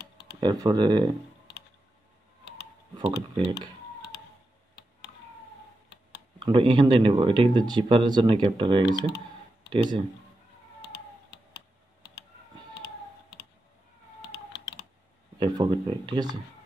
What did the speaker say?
এরপরে pocket bag আমরা এখান থেকে নেব, এটা কিন্তু জিপারের জন্য গ্যাপটা রয়ে গেছে, ঠিক আছে। এই পকেট ব্যাগ, ঠিক আছে।